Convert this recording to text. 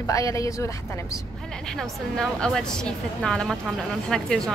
بقى يلا يجوا لحتى نمشي. هلا نحن وصلنا، وأول شيء فتنا على مطعم لأنه نحن كثير جوعانين.